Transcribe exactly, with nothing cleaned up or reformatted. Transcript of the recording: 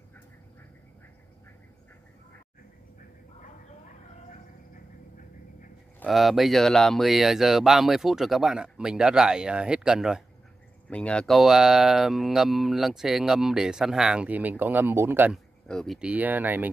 À, bây giờ là mười giờ ba mươi phút rồi các bạn ạ. Mình đã rải hết cần rồi. Mình câu ngâm lăng xê ngâm để săn hàng thì mình có ngâm bốn cần. Ở vị trí này mình.